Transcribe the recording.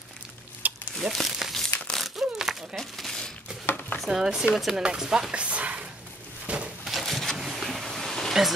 Yep. Okay. So let's see what's in the next box. This